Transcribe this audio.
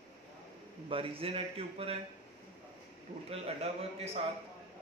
बारीज़े net के ऊपर है, टोटल अड्डा वर्क के साथ।